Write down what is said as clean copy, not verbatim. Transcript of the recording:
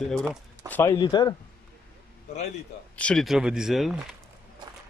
Euro. 2 liter? 3 liter. 3-litrowy diesel.